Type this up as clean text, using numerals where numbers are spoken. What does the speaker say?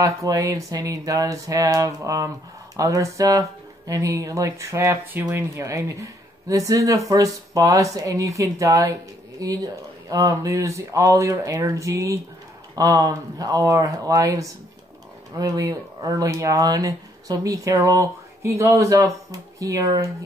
Shockwaves, and he does have other stuff, and he like traps you in here. And this is the first boss, and you can die, lose all your energy or lives really early on. So be careful. He goes up here.